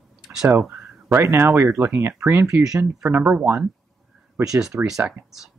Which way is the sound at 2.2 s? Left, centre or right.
Right.